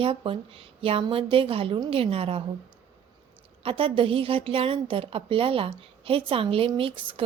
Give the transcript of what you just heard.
आपण यामध्ये घालून घेणार आहोत. आता दही घातल्यानंतर आपल्याला हे चांगले मिक्स.